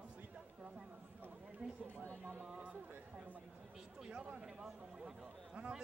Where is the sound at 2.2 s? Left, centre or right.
Right.